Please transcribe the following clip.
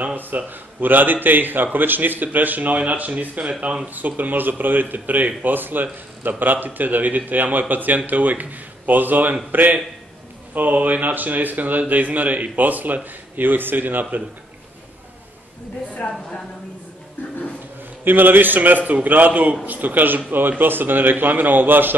Uradite ih, ako već niste prešli na ovaj način ishrane, tamo super možda proverite pre i posle, da pratite, da vidite. Ja moje pacijente uvek pozovem pre načina ishrane da izmere i posle i uvek se vidi napredak. Gde se radi ta analiza? Ima na više mesta u gradu, što kaže ovaj profesor da ne reklamiramo baš.